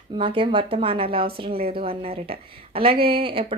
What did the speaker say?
మాకేం వర్తమానాలు అవసరం లేదు అన్నారట. అలాగే ఎప్పుడు.